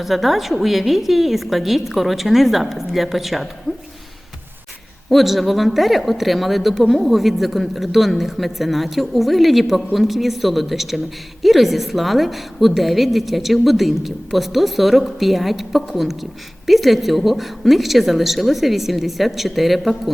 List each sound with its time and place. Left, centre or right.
0.0 s speech: centre
3.7 s speech: centre
5.0 s speech: centre